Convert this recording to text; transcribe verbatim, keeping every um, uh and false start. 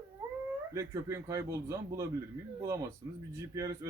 Ile köpeğim kaybolduğu zaman bulabilir miyim? Bulamazsınız. Bir G P S.